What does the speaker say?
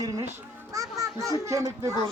Girmiş. Küçük kemikli burun.